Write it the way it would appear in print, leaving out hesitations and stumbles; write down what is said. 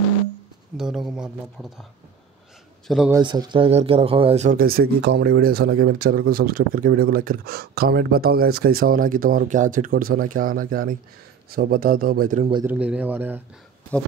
दोनों को मारना पड़ता। चलो गाइस सब्सक्राइब करके रखो गाइस, और कैसे की कॉमेडी वीडियो होना कि मेरे चैनल को सब्सक्राइब करके वीडियो को लाइक करके कमेंट बताओ गाइस कैसा होना कि तुम्हारा क्या चीट कोड्स होना, क्या आना क्या नहीं, सब बता दो। बेहतरीन बेहतरीन लेने वाले हैं। अब।